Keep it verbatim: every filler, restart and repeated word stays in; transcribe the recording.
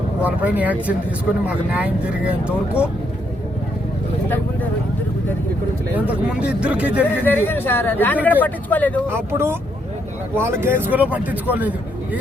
వాళ్ళపైన యాక్షన్ తీసుకొని మాకు న్యాయం జరిగేంత వరకు. ఇంతకు ముందు ఇద్దరికి జరిగింది. సార్, దాన్ని కూడా పట్టించుకోలేదు. అప్పుడు వాళ్ళ కేసు కూడా పట్టించుకోలేదు.